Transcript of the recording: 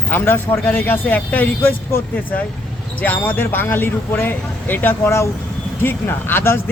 আমরা সরকারের কাছে একটাই রিকোয়েস্ট করতে চাই যে আমাদের বাঙালির উপরে এটা করা ঠিক না। আদার্স।